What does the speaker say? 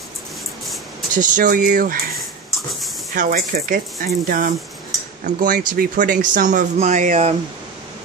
To show you how I cook it. And I'm going to be putting some of my